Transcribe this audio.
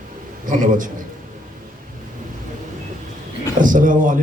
ধন্যবাদ সবাই। আসসালামু।